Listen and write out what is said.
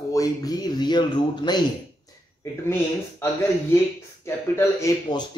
कोई भी real root नहीं है। It means अगर ये कैपिटल ए